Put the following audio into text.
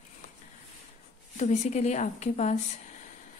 तो बेसिकली आपके पास।